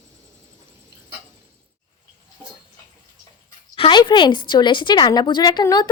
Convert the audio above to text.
Hi friends, চলে এসেছি রান্না পুজোর একটা নতুন।